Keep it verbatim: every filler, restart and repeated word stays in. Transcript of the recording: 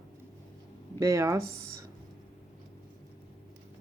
Beyaz.